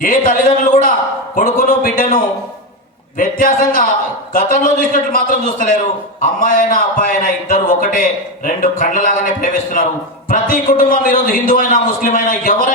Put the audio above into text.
ఏ తల్లిదండ్రులు కూడా కొడుకును బిడ్డను వ్యత్యాసంగా గతంలో చూసినట్లు మాత్రం చూస్తలేరు. అమ్మాయి అయినా అబ్బాయి అయినా ఇద్దరు ఒకటే, రెండు కళ్ళలాగానే ప్రేమిస్తున్నారు. ప్రతి కుటుంబం ఈరోజు హిందూ అయినా ముస్లిం అయినా ఎవరైనా.